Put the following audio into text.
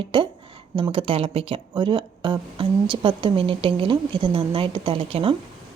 നമുക്ക് തിളപ്പിക്കാം. ഒരു 5-10 മിനിറ്റെങ്കിലും ഇത് നന്നായിട്ട് തിളയ്ക്കണം.